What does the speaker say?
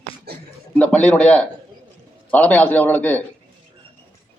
இந்த பள்ளியினுடைய தலைமை ஆசிரியர் அவர்களுக்கு.